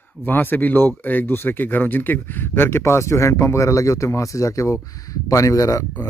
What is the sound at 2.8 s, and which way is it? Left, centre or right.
Speech, left.